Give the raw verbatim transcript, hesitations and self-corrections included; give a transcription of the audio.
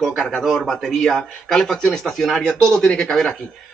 Cargador, batería, calefacción estacionaria, todo tiene que caber aquí.